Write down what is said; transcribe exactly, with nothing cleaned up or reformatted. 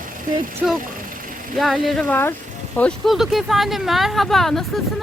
Pek çok yerleri var. Hoş bulduk efendim. Merhaba. Nasılsınız?